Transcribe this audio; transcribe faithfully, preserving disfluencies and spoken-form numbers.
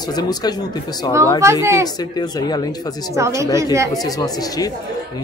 Fazer música junto, hein, pessoal? Aguarde aí, Vamos fazer. Tenho certeza aí, além de fazer esse back to back aí que vocês vão assistir, a gente